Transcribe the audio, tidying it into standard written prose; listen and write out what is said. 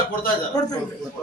ಕೊಡ್ತಾ ಇದ್ದಾರೆ.